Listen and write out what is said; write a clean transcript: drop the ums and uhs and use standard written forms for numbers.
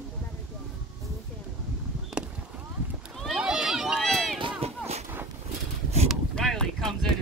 Riley comes in.